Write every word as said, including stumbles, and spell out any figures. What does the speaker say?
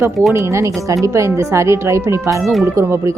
போனீங்கன்னா நீங்கள் கண்டிப்பாக இந்த சாரியை ட்ரை பண்ணி பாருங்கள், உங்களுக்கு ரொம்ப பிடிக்கும்.